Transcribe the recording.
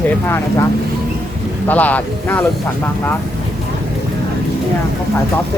เทส5นะจ๊ะ ตลาดหน้าโรบินสันบางรัก เนี่ยเขาขายซอส